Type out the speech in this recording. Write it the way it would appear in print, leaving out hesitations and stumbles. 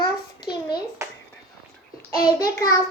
Maskemiz evde kal.